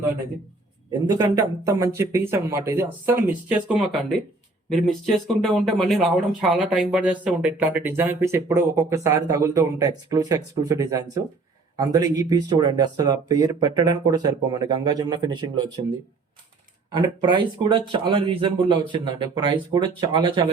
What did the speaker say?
అనేది. ఎందుకంటే అంత మంచి పీస్ అన్నమాట ఇది. అస్సలు మిస్ చేసుకోమాకండి. మీరు మిస్ చేసుకుంటూ ఉంటే మళ్ళీ రావడం చాలా టైం పడేస్తూ ఉంటాయి. ఇట్లాంటి డిజైన్ పీస్ ఎప్పుడో ఒక్కొక్కసారి తగులుతూ ఉంటాయి, exclusive exclusive designs. అందులో ఈ పీస్ చూడండి, అసలు ఆ పేరు పెట్టడానికి కూడా సరిపోమండి. గంగా జమున ఫినిషింగ్ లో వచ్చింది. అండ్ ప్రైస్ కూడా చాలా రీజనబుల్ లో వచ్చిందండి. ప్రైస్ కూడా చాలా చాలా.